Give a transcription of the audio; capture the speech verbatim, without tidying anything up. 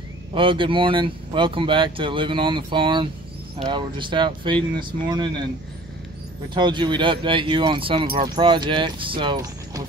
Well, good morning. Welcome back to Living on the Farm. Uh, we're just out feeding this morning, and we told you we'd update you on some of our projects. So we